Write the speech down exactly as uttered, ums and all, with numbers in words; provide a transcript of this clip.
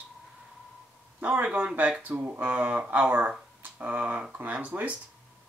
Now we're going back to uh, our uh, commands list.